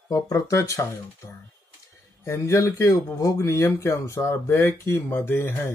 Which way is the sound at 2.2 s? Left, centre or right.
Left.